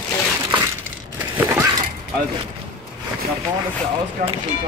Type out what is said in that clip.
Also, da vorne ist der Ausgang.